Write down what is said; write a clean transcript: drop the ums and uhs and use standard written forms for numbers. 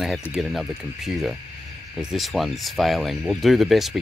I have to get another computer because this one's failing. We'll do the best we